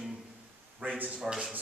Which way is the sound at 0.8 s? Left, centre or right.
Right.